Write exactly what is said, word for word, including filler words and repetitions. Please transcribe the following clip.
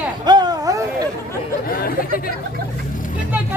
ஆ, ஆ. இந்த.